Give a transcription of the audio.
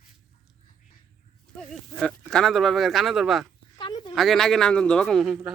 কানা ধরবা, কানা ধরবা। আগে না, আগে নাম ধরবা কম।